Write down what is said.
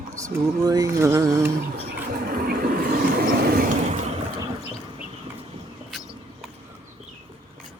สวยงาม